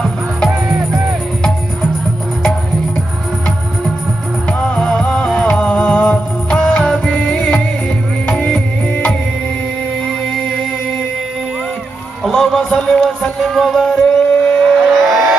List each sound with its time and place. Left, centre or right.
4.5 s music: centre
10.0 s music: centre
12.3 s a sound: centre
12.6 s music: centre
13.5 s vehicle: centre